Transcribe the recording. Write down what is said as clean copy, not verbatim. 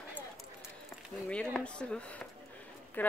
Mira Msbef.